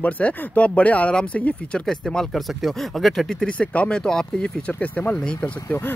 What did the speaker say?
है तो आप बड़े आराम से ये फीचर का इस्तेमाल कर सकते हो। अगर 33 से कम है तो आपके ये फीचर का इस्तेमाल नहीं कर सकते हो।